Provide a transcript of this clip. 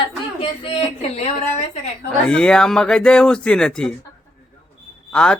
શીખે છે કે લેવરાવે છે કઈ ખબર? એ આમાં કઈ દે હુસતી નથી આ.